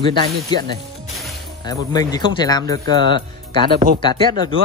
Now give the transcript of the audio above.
Nguyên đai nguyên kiện này. Đấy, một mình thì không thể làm được cả đập hộp cả test được đúng không?